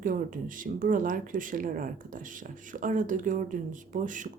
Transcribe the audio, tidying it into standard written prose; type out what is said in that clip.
Gördüğünüz, şimdi buralar köşeler arkadaşlar. Şu arada gördüğünüz boşluk.